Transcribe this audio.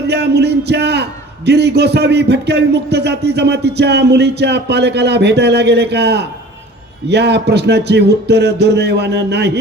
मुलींच्या गिरी गोसावी भटक्या विमुक्त जाती जमातीच्या मुलीच्या पालकाला भेटायला गेले का? या प्रश्नाची उत्तर दुर्दैवानं नाही.